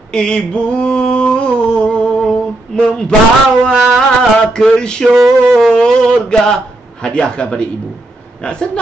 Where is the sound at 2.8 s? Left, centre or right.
Centre.